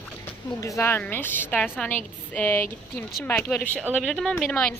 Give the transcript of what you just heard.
Bu güzelmiş. Dershaneye gittiğim için belki böyle bir şey alabilirdim ama benim aynı.